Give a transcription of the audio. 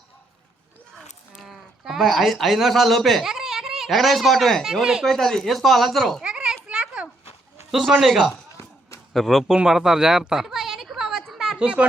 అబ్బాయి 5 నిమిషాల లోపే ఎగరేసుకోవటమే. ఎవరు ఎక్కువైతే అది వేసుకోవాలి అందరూ. చూసుకోండి ఇక. రొప్పును పడతారు, జాగ్రత్త. చూసుకోండి.